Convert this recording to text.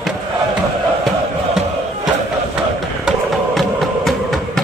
(no speech)